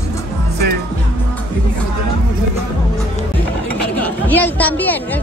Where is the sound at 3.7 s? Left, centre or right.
Centre.